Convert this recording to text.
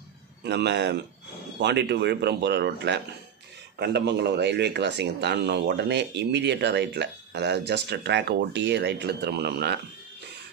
நம்ம பாண்டி டு விழுப்புரம் போகிற ரோட்டில் கண்டமங்கலம் ரயில்வே கிராசிங்கை தாண்டினோம் உடனே இம்மிடியேட்டாக ரைட்டில், அதாவது ஜஸ்ட் ட்ராக்கை ஒட்டியே ரைட்டில் திரும்பினோம்னா.